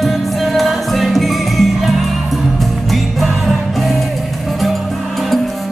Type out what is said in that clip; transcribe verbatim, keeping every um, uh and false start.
En la sequía. ¿Y para qué llorar?